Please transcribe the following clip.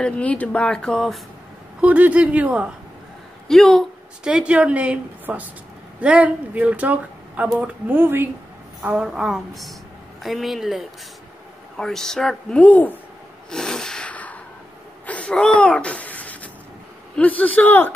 Telling me to back off. Who do you think you are? You state your name first. Then we'll talk about moving our arms. I mean legs. I said move. Fraud! Mr. Sock!